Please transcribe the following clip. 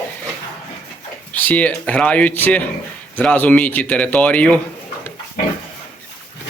Всі граються, зразу міті територію.